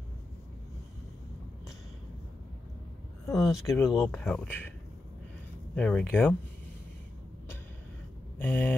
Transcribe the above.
Let's give it a little pouch. There we go. And